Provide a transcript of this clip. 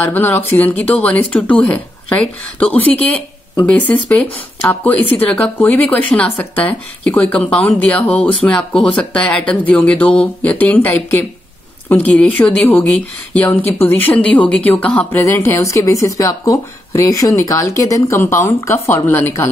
Carbon और oxygen की तो 1:2 है, राइट। तो उसी के बेसिस पे आपको इसी तरह का कोई भी क्वेश्चन आ सकता है कि कोई कंपाउंड दिया हो, उसमें आपको हो सकता है एटम्स दिए होंगे 2 या 3 टाइप के, उनकी रेशियो दी होगी या उनकी पोजीशन दी होगी कि वो कहाँ प्रेजेंट है, उसके बेसिस पे आपको रेशियो निकाल के then compound का फॉर्मूला निकालना।